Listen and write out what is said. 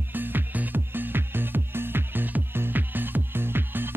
(no speech)